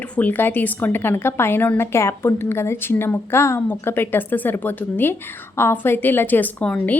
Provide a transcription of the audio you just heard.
Full కాయ తీసుకుంటే కనుక పైన ఉన్న క్యాప్ ఉంటుంది కదా, చిన్న ముక్క, ఆ ముక్క పెట్టేస్తే సరిపోతుంది. ఆఫ్ అయితే ఇలా చేసుకోండి.